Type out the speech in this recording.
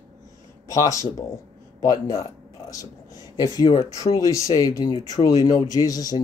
Possible, but not possible. If you are truly saved and you truly know Jesus and